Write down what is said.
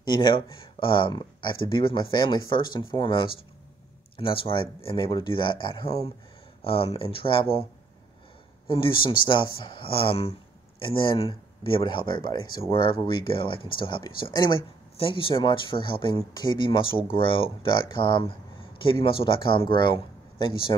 You know, I have to be with my family first and foremost, and that's why I am able to do that at home, and travel and do some stuff, and then be able to help everybody. So wherever we go, I can still help you. So anyway, thank you so much for helping kbmusclegrow.com, kbmuscle.com grow. Thank you so